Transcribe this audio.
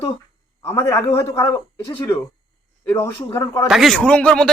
তো আমাদের আগে হয়তো কারা এসেছিল এই রহস্য উদ্ঘাটন করার জন্য। তাকে সুড়ঙ্গের মধ্যে।